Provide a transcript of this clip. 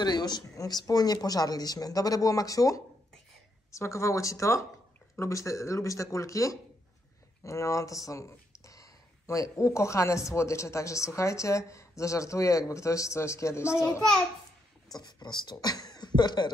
Już wspólnie pożarliśmy. Dobre było, Maksiu? Smakowało Ci to? Lubisz te kulki? No, to są moje ukochane słodycze, także słuchajcie, zażartuję, jakby ktoś coś kiedyś Moje też. To po prostu.